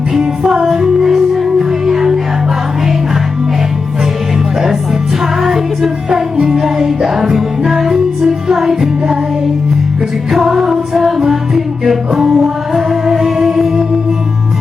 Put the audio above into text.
เพียงฝัน แต่สุดท้ายจะเป็นยังไงดาวดวงนั้นจะไกลเพียงใด ก็จะขอเธอมาเพียงเก็บเอาไว้